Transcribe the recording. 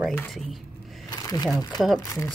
Tea. We have cups and